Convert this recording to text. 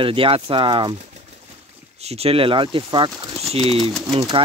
Verdeața și celelalte fac și mâncare.